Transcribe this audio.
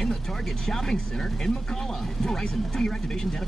In the Target Shopping Center in McCullough. Verizon, 2-year activation data.